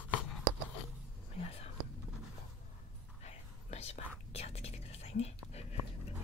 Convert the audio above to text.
皆さん、はい、虫歯に気をつけてくださいね。